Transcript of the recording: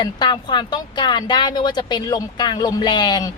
ตามความต้องการได้ไม่ว่าจะเป็นลมกลางลมแรง